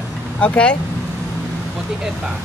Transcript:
Okay. 48 baht.